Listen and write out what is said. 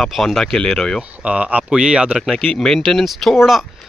आप होंडा के ले रहे हो, आपको ये याद रखना है कि मेंटेनेंस थोड़ा